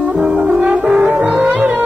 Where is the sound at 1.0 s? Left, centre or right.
Right.